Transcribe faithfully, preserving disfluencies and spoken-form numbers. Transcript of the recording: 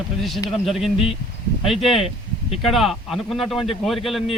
ప్రతిష్ఠించడం జరిగింది. అయితే ఇక్కడ అనుకున్నటువంటి కోరికలన్నీ.